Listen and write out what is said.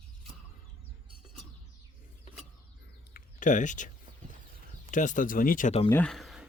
Cześć. Często dzwonicie do mnie.